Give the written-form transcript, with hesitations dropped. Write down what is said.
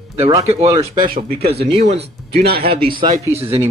The Rocket Oiler Special, because the new ones do not have these side pieces anymore.